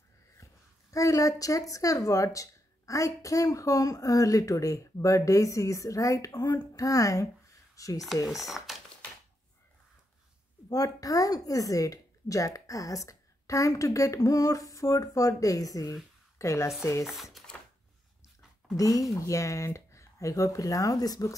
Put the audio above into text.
Kayla checks her watch. I came home early today, but Daisy is right on time, she says. What time is it? Jack asks. Time to get more food for Daisy, Kayla says. The end. I hope you love this book.